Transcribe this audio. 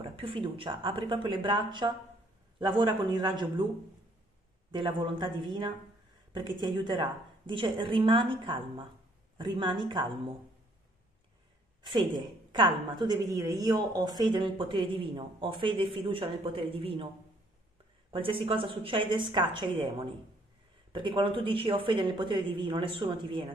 Più fiducia, apri proprio le braccia, lavora con il raggio blu della volontà divina perché ti aiuterà. Dice rimani calma, rimani calmo. Fede, calma, tu devi dire io ho fede nel potere divino, ho fede e fiducia nel potere divino. Qualsiasi cosa succede, scaccia i demoni. Perché quando tu dici ho fede nel potere divino, nessuno ti viene.